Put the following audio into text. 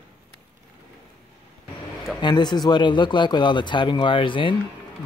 And this is what it looked like with all the tabbing wires in.